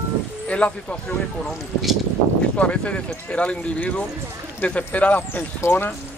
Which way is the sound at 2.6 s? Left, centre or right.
Left.